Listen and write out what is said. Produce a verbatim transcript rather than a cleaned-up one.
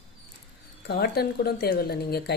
Cotton கூட தேவையில்லை, நீங்கள் கை.